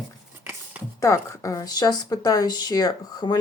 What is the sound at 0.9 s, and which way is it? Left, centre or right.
A woman's voice, left.